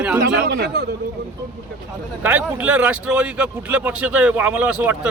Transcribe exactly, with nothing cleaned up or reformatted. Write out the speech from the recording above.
आमचा काय कुठल्या राष्ट्रवादी का कुठल्या पक्षाचा आहे, आम्हाला असं वाटतं.